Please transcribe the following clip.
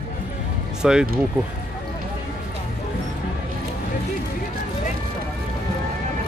Ça aide beaucoup.